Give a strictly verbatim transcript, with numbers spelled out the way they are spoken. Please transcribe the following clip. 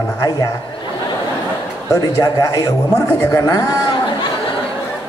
Aya. Oh, dijaga, eh eueuh mah kajaga naon.